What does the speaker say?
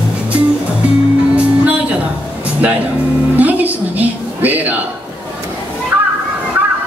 ないじゃない。ないな。ないですわね。ねえな。